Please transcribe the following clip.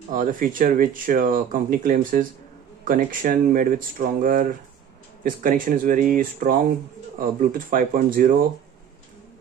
The feature which company claims is connection made with stronger. This connection is very strong, Bluetooth 5.0.